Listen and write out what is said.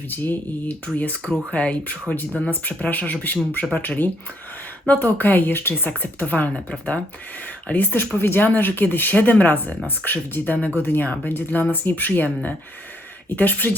I czuje skruchę i przychodzi do nas, przeprasza, żebyśmy mu przebaczyli, no to okej, jeszcze jest akceptowalne, prawda? Ale jest też powiedziane, że kiedy 7 razy nas krzywdzi danego dnia, będzie dla nas nieprzyjemne i też przyjdzie